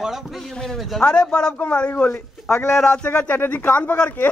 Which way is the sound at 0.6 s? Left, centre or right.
Centre.